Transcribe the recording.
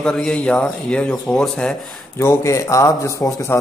कर रही है, या ये जो फोर्स है जो कि आप जिस फोर्स के साथ।